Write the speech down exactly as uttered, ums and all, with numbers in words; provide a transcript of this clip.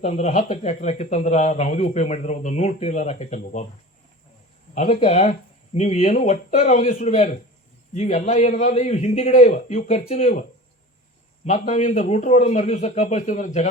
ಅಂದ್ರೆ ಹತ್ತು ಟ್ರ್ಯಾಕ್ಟರ್ ಹಾಕಿತ್ತಂದ್ರ ರೌದಿ ಉಪಯೋಗ ಮಾಡಿದ್ರೆ ಒಂದು ನೂರು ಟೇಲರ್ ಆಕೈತಲ್ವ ಗೊಬ್ಬರ. ಅದಕ್ಕೆ ನೀವು ಏನು ಒಟ್ಟ ರೌದಿ ಸುಡಬ್ಯಾಡ್ರಿ. ಇವೆಲ್ಲ ಏನದಾವಲ್ಲ, ಇವು ಹಿಂದಿಗಡೆ ಇವ, ಇವು ಖರ್ಚಿನೂ ಇವ. ಮತ್ತು ನಾವಿಂದ ರೂಟ್ರ್ ಹೊಡೆದ ಮರು ದಿವಸ ಕಬ್ಬು ಹಚ್ತೀವಂದ್ರೆ ಜಗ.